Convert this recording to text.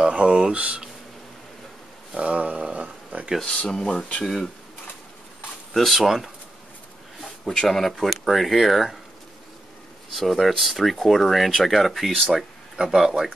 Hose, I guess similar to this one, which I'm going to put right here. So that's 3/4 inch. I got a piece like about like